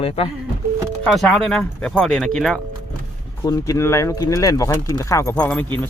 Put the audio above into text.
เลยไป ข้าวเช้าด้วยนะ แต่พ่อเรียนนะกินแล้ว คุณกินอะไรไม่กินเล่นๆบอกให้กินกับข้าวกับพ่อก็ไม่กิน.